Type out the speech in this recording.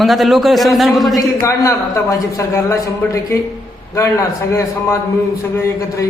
मग आता लोक संविधान बदलू 100% गाडणार आता भाजप सरकारला 100% गाडणार, सगळे समाज मिळून सगळे एकत्र.